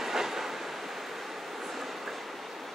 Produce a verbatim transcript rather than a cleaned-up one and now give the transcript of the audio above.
(no speech)